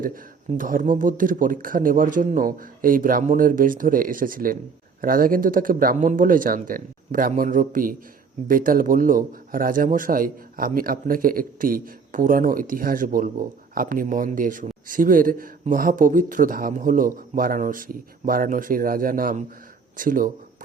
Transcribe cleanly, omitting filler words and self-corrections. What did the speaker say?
ধর্মবুদ্ধির পরীক্ষা নেবার জন্য এই ব্রাহ্মণের বেশ ধরে এসেছিলেন। রাজা কিন্তু তাকে ব্রাহ্মণ বলে জানতেন। ব্রাহ্মণরূপী বেতাল বলল, রাজামশাই, আমি আপনাকে একটি পুরানো ইতিহাস বলবো, আপনি মন দিয়ে শুনুন। শিবের মহাপবিত্র ধাম হল বারাণসী। বারাণসীর রাজা নাম ছিল।